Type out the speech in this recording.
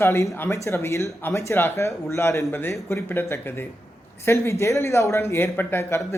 ஸ்டாலின் அமைச்சரவையில் அமைச்சராக உள்ளார் என்பது குறிப்பிடத்தக்கது. செல்வி ஜெயலலிதாவுடன் ஏற்பட்ட கருத்து